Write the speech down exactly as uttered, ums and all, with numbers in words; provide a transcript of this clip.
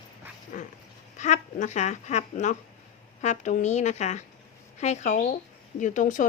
พับนะคะ พับเนาะ พับตรงนี้นะคะ ให้เขาอยู่ตรงโซน